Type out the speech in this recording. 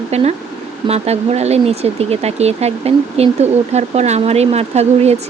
না, মাথা ঘোরালে নিচের দিকে তাকিয়ে থাকবেন। কিন্তু ওঠার পর আমারই মাথা ঘুরিয়েছে।